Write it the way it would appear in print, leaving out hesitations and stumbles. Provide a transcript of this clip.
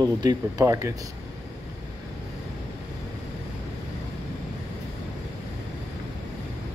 Little deeper pockets.